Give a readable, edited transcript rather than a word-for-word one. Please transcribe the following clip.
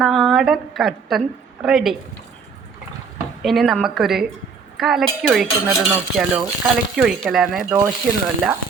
നാടൻ കട്ടൻ റെഡി. ഇനി നമുക്കൊരു കലക്കി ഒഴിക്കുന്നത് നോക്കിയാലോ. കലക്കി ഒഴിക്കലാണ്, ദോശയൊന്നുമല്ല.